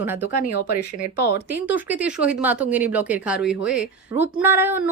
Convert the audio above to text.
সোনার দোকানে অপারেশনের পর তিন দুষ্কৃতী শহীদ মাতঙ্গিনী ব্লকের খারুই হয়ে রূপনারায়ণ।